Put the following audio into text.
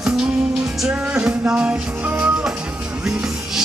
Through the night, oh, we.